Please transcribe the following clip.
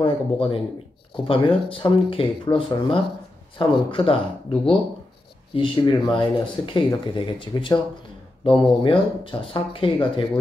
그러니까 뭐가 되냐? 곱하면 3k 플러스 얼마? 3은 크다. 누구? 21 마이너스 k 이렇게 되겠지. 그쵸? 넘어오면 자, 4k가 되고.